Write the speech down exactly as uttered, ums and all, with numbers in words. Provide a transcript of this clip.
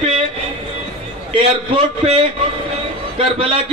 पे, एयरपोर्ट पे करबला की।